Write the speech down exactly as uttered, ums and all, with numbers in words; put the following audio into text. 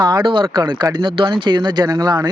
Hard വർക്കാണ്, കഠിനാധ്വാനം ചെയ്യുന്ന ജനങ്ങളാണ്.